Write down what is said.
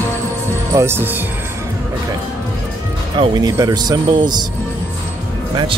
Oh, this is... Okay. Oh, we need better symbols. Matching.